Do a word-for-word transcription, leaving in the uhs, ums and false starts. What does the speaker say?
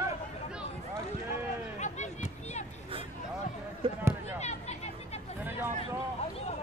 Ok. Ok, excellent les gars. Les gars, on sort.